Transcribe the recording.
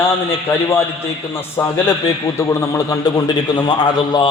ഇസ്ലാമിനെ കരിവാരിത്തേക്കുന്ന സകല പേക്കൂത്തുകളും നമ്മൾ കണ്ടുകൊണ്ടിരിക്കുന്നു. മഅദല്ലാ.